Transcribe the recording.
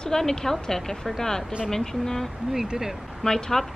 Also got into Caltech, I forgot. Did I mention that? No, you didn't. My top